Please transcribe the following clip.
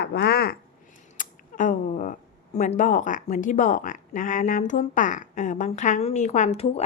ว่า เหมือนบอกอะเหมือนที่บอกอะนะคะน้ำท่วมปากบางครั้งมีความทุกข์